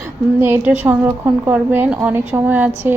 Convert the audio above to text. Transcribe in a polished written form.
এটা সংরক্ষণ করবেন। অনেক সময় আছে।